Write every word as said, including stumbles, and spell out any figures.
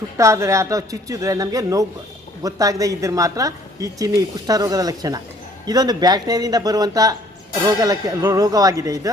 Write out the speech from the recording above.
ಸುಟ್ಟಾದರೆ ಅಥವಾ ಚುಚ್ಚಿದ್ರೆ ನಮಗೆ ನೋವು ಗೊತ್ತಾಗದೇ ಇದ್ದರೆ ಮಾತ್ರ ಈ ಚಿಹ್ನೆ ಕುಷ್ಠರೋಗದ ಲಕ್ಷಣ. ಇದೊಂದು ಬ್ಯಾಕ್ಟೀರಿಯಿಂದ ಬರುವಂಥ ರೋಗ ಲಕ್ಷ ರೋಗವಾಗಿದೆ ಇದು.